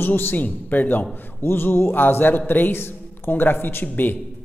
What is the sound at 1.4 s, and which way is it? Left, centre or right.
A man's voice, left.